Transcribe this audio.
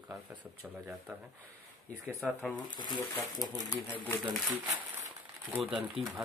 प्रकार का सब चला जाता है। इसके साथ हम उपयोग करते हैं ये है गोदंती। गोदंती।